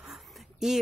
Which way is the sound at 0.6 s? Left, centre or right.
Centre.